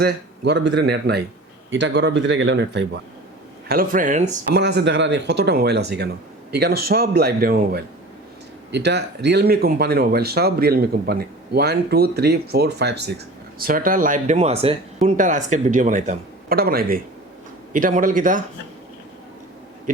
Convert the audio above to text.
ঘরর ভিতরে নেট নাই, ইটা ঘরর ভিতরে গেলেও নেট পাইবা। হ্যালো ফ্রেন্ডস, আমার কাছে দেখরা নি কতটা মোবাইল আছে এখানো, এখানো সব live demo mobile. ইটা রিয়েলমি কোম্পানির মোবাইল, সব Realme company. 1, 2, 3, 4, 5, 6, ছয়টা লাইভ ডেমো আছে। কোনটার আজকে ভিডিও বানাইতাম, ওটা বানাই দেই। ইটা মডেল কিতা?